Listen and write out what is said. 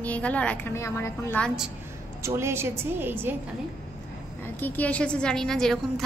নিয়ে গেল। আর এখানে আমার এখন লাঞ্চ চলে এসেছে। এই যে এখানে কি কি এসেছে জানি না, যেরকম।